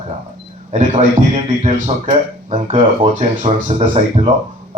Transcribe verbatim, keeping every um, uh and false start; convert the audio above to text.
അതിന്റെ criterion details ഒക്കെ നിങ്ങൾക്ക് ബോച്ചെ ഇൻഷുറൻസിന്റെ സൈറ്റിലോ.